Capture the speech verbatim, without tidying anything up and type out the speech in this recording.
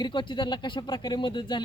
ॲग्रिकॉसची त्यांना कशा प्रकारे मदत झाली.